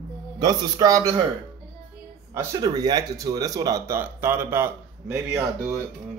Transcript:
Go subscribe to her. I should have reacted to it. That's what I thought about. Maybe I'll do it.